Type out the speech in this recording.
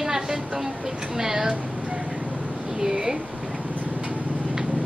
Natin tong quick melt here.